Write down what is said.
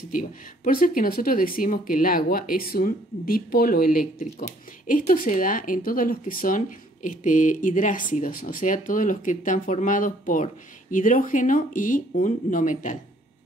Por eso es que nosotros decimos que el agua es un dipolo eléctrico. Esto se da en todos los que son hidrácidos, o sea, todos los que están formados por hidrógeno y un no metal.